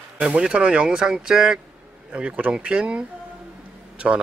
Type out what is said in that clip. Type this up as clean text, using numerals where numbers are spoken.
네, 모니터는 영상잭, 여기 고정핀, 전원.